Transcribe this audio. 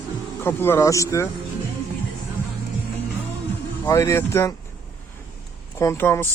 Kapıları açtı. Ayrıyetten kontağımız.